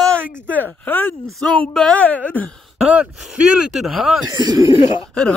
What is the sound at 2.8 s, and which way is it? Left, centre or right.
Speech, centre.